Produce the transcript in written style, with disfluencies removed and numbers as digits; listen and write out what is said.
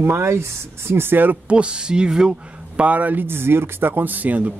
O mais sincero possível para lhe dizer o que está acontecendo.